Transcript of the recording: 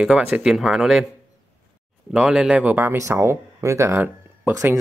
Thì các bạn sẽ tiến hóa nó lên. Đó, lên level 36 với cả bậc xanh.